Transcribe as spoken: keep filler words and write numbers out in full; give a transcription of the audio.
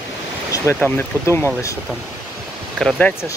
Щоб ви там не подумали, що там крадеться.